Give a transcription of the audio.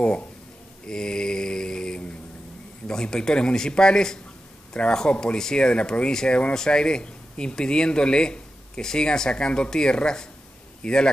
Los inspectores municipales, trabajó policía de la provincia de Buenos Aires, impidiéndole que sigan sacando tierras y da la